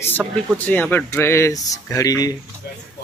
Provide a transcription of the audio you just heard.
सभी कुछ यहाँ पे, ड्रेस, घड़ी।